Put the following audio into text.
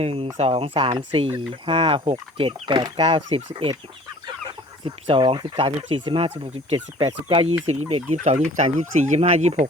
1 2 3 4 5 6 7 8 9 10 11 12 13 14 15 16 17 18 19 20 21 22 23 24 25 26